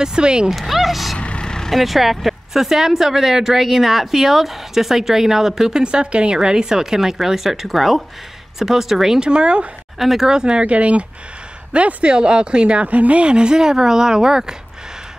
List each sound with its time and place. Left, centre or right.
0.0 s speech: centre
0.5 s speech: centre
1.1 s vehicle: centre
1.7 s speech: centre
9.3 s speech: right
9.9 s speech: centre